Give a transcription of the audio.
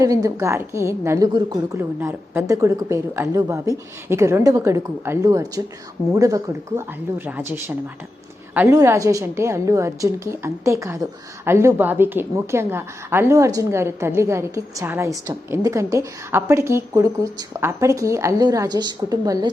అరవింద్ గారికి నలుగురు కొడుకులు ఉన్నారు. పెద్ద కొడుకు పేరు అల్లు బాబీ, ఇక రెండవ కొడుకు అల్లు అర్జున్, మూడవ కొడుకు అల్లు రాజేష్ అనమాట. అల్లు రాజేష్ అంటే అల్లు అర్జున్కి అంతేకాదు, అల్లు బాబీకి, ముఖ్యంగా అల్లు అర్జున్ గారి తల్లి గారికి చాలా ఇష్టం. ఎందుకంటే అప్పటికి అల్లు రాజేష్ కుటుంబంలో